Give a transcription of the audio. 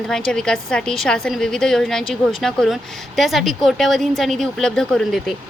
बांधवांच्या विकासासाठी शासन विविध योजनांची घोषणा करून त्यासाठी कोट्यवधींचा निधी उपलब्ध करून देते.